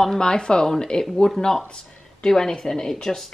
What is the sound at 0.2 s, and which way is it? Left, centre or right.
Speech, centre.